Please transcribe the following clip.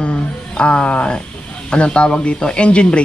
anong tawag dito, engine brake.